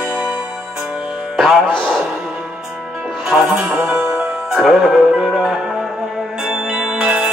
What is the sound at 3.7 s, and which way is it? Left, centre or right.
Music, right.